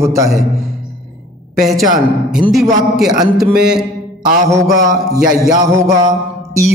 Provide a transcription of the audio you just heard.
होता है। पहचान, हिंदी वाक्य के अंत में आ होगा या या होगा, ई।